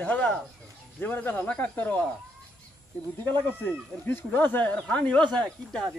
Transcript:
হাজা যেবারে দেখলাম না কাক করোয়া এই বুদ্ধি কালা করছে, এর বিস্কুট আছে, এর ফানিও আছে, কি দেখা।